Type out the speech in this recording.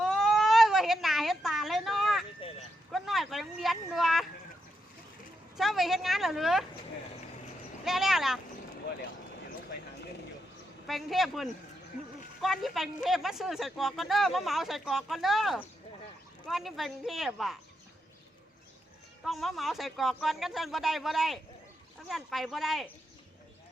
ยว่าเห็นหน้าเห็นตาเลยเนาะ ก็น้อยไปโรงเรียนดัว เช้าไปเฮ็ดงานเหรอหรือ แล้วล่ะ บ่แล้วยังลงไปหาเงินอยู่ ไปกรุงเทพพุ่น ก่อนที่ไปกรุงเทพมาซื้อใส่กรอกก่อนเด้อมาเหมาใส่กรอกก่อนเด้อ ก่อนที่ไปกรุงเทพอ่ะ ต้องมาเหมาใส่กรอกก่อนกันซั่นบ่ได้บ่ได้ กันซั่นไปบ่ได้